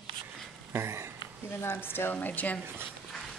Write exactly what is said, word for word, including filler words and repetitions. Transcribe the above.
All right. Even though I'm still in my gym.